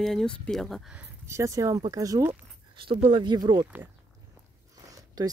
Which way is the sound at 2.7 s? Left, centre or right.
Right.